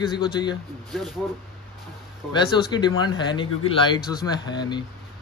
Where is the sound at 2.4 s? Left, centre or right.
Centre.